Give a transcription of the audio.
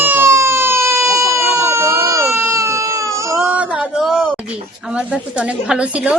আমার ভাইফুত অনেক ভালো ছিল।